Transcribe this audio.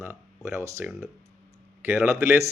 ഒരവസ്ഥയുണ്ട്. കേരളത്തിലെ.